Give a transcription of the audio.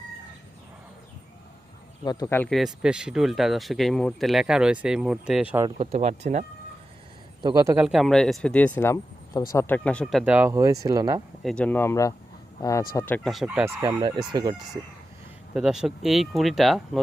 গতকালকের স্প্রে শিডিউলটা দর্শক এই মুহূর্তে লেখা রয়েছে, এই মুহূর্তে স্মরণ করতে পারছি না। তো গতকালকে আমরা স্প্রে দিয়েছিলাম, তবে ছত্রাকনাশকটা দেওয়া হয়েছিল না, এই জন্য আমরা ছত্রাকনাশকটা আজকে আমরা স্প্রে করতেছি। তো দর্শক, এই কুড়িটা